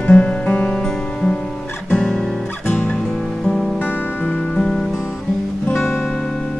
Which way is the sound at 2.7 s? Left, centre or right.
Left.